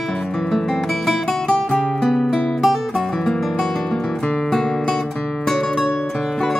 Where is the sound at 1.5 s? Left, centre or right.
Left.